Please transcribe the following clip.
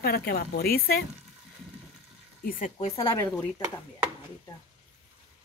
Para que vaporice y se cueza la verdurita también ahorita.